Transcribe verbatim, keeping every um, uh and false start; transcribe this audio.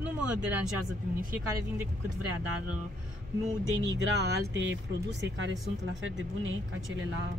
Nu mă deranjează pe mine, fiecare vinde cu cât vrea, dar nu denigra alte produse care sunt la fel de bune ca cele la